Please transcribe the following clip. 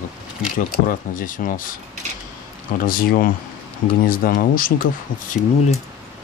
Видите, аккуратно здесь у нас разъем гнезда наушников. Отстегнули.